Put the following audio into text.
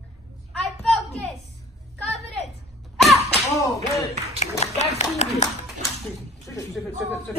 I focus. Confidence. Oh, good. That's easy.